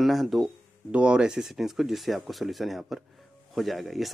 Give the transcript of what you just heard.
है दो और ऐसी सेटिंग्स को जिससे आपको सोल्यूशन यहाँ पर हो जाएगा। ये।